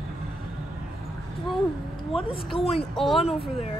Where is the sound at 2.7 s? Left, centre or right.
Centre.